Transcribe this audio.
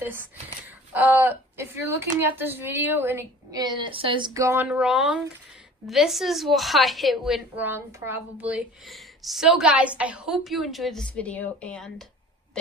This. If you're looking at this video and it says gone wrong, this is why it went wrong probably. So guys, I hope you enjoyed this video, and